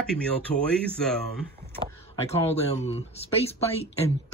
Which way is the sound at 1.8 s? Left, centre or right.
Centre.